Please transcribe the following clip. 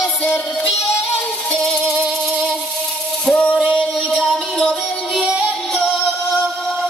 Serpiente por el camino del viento.